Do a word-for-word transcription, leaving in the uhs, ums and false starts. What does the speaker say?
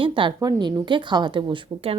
তারপর নেনুকে খাওয়াতে বসবো। কেন?